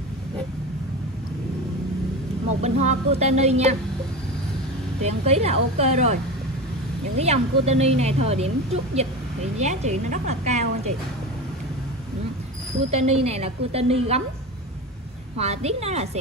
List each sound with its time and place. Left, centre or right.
2.6 s a woman's voice: right
5.0 s a woman's voice: right
7.2 s a woman's voice: right
12.9 s a woman's voice: right
15.3 s a woman's voice: right